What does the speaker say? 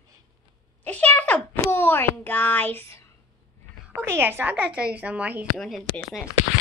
This channel's so boring, guys. Okay, guys, so I gotta tell you something while he's doing his business.